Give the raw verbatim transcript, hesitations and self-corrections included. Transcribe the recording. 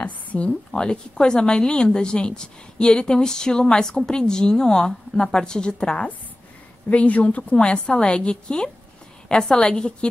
Assim, olha que coisa mais linda, gente. E ele tem um estilo mais compridinho, ó, na parte de trás. Vem junto com essa leg aqui. Essa leg aqui.